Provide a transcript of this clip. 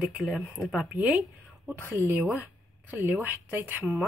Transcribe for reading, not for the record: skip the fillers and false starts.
ديك ال papier وتخليوه حتى يتحمر.